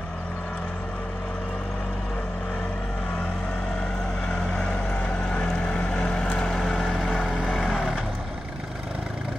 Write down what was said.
(no speech)